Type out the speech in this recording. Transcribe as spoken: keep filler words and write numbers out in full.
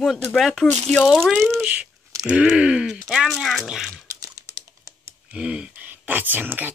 Want the wrapper of the orange? Mmm. Yum, yum, yum. Mm, that's some good.